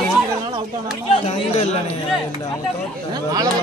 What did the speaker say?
தங்க இல்லைண்ணே, இல்லை அவங்க.